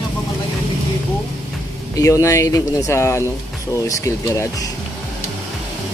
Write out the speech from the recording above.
Iyo, nailing ko na sa ano, so Skill Garage.